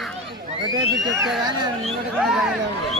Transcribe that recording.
ఒకటే బిట్ ఎత్తే కానీ నిలబడకుండా.